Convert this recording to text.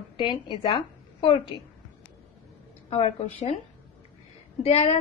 10 is a 40. Our question, there are